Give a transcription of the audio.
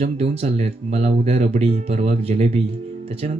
देऊन चालले आहेत. मला उद्या रबडी, परवा जलेबी, त्याच्यानंतर.